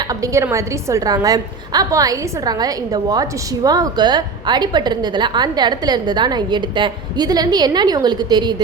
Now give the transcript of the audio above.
அப்படிங்கிற மாதிரி சொல்கிறாங்க. அப்போ ஐலி சொல்கிறாங்க, இந்த வாட்ச் சிவாவுக்கு அடிபட்டிருந்ததில் அந்த இடத்துல இருந்து தான் நான் எடுத்தேன், இதுலேருந்து என்ன நீ உங்களுக்கு தெரியுது?